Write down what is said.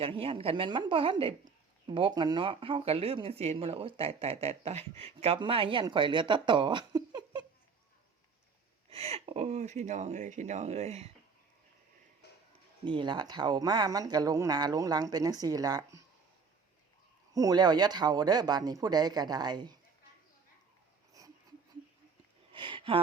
จากเรือนคันแม่นมันบ่ทันได้ บกนั่นเนาะเฮาก็ลืมจั่งซี้แม่นบ่ล่ะโอ๊ยตายตายตายตายกลับมาเรือนข้อยเหลือแต่ตอ โอ้ยพี่น้องเอ้ยพี่น้องเอ้ย นี่ล่ะเฒ่ามามันก็หลงหน้าหลงหลังเป็นจั่งซี้ล่ะ รู้แล้วอย่าเฒ่าเด้อบาดนี้ผู้ใดก็ได้